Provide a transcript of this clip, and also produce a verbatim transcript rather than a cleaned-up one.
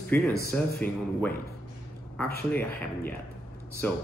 Experience surfing on a wave? Actually, I haven't yet. So.